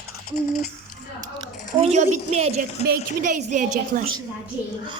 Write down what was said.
Video bitmeyecek. Belki de izleyecekler.